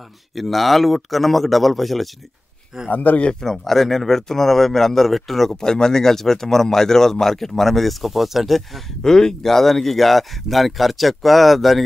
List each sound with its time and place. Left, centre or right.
0.3 s speech: centre
2.9 s speech: left
3.3 s speech: centre
9.0 s speech: centre